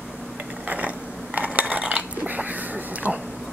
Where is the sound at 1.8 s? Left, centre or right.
Centre.